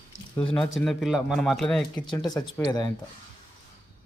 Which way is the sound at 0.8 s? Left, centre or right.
Centre.